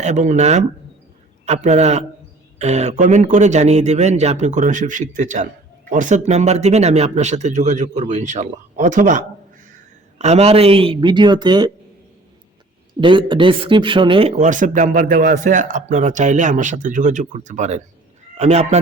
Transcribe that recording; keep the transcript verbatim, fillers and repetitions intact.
এবং নাম আপনারা কমেন্ট করে জানিয়ে দেবেন যে আপনি কোরআন শরীফ শিখতে চান। হোয়াটসঅ্যাপ নাম্বার দিবেন, আমি আপনার সাথে যোগাযোগ করবো ইনশাল্লাহ। অথবা আমার এই ভিডিওতে ডেসক্রিপশনে হোয়াটসঅ্যাপ নাম্বার দেওয়া আছে, আপনারা চাইলে আমার সাথে যোগাযোগ করতে পারেন। আমি আপনার।